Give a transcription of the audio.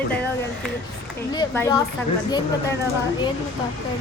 Dialogue ಹೇಳ್ತೀವಿ. ಏನು ಗೊತ್ತಾ, ಏನು ಗೊತ್ತಾ?